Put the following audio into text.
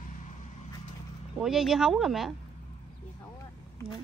Ủa dây dưa hấu rồi mẹ. Dưa hấu á.